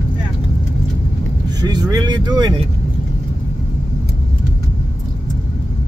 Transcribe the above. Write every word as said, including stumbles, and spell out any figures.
Yeah. She's really doing it.